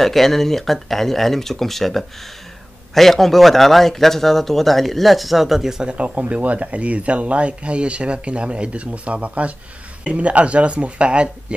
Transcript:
كأنني قد علمتكم شباب. هيا قم بوضع like، لا تتردد وضع، لا تتردد يا صديقي، وقم بوضع لي زر like. هيا شباب، كنعمل عدة مسابقات من الجرس مفعل.